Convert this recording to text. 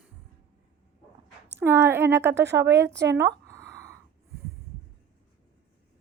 আর এনাকা তো সবাই চেনো।